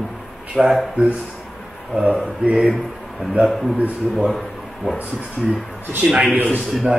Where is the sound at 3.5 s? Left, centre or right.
Centre.